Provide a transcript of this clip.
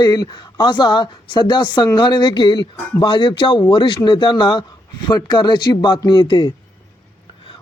जाईल, असा सध्या संघाने देखील भाजपच्या वरिष्ठ नेत्यांना फटकारल्याची बातमी येते.